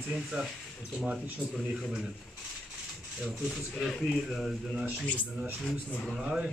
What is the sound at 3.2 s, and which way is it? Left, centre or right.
Speech, centre.